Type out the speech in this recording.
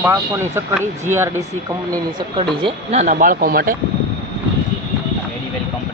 બાળકોની સકડી, જીઆરડીસી કંપનીની સકડી છે નાના બાળકો માટે. મેડીવેલ.